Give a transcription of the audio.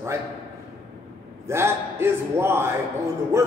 Right? That is why on the work.